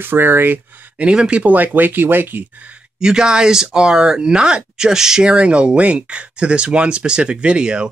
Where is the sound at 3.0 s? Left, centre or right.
Centre.